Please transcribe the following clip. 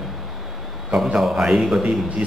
咁就喺嗰啲唔知。